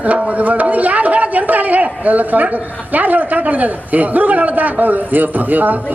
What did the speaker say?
ಮದುವೆ. ಯಾರು ಹೇಳದ್ ಎಂತ ಹೇಳಿ ಹೇಳ. ಎಲ್ಲ ಯಾರು ಹೇಳ ಕಳ್ಕೊಂಡದ? ಗುರುಗಳು ಹೇಳದ? ಹೌದು. ದೇವಪ್ಪ.